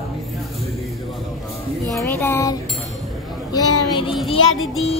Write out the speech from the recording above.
ये वेटर, ये है मेरी रिया दीदी।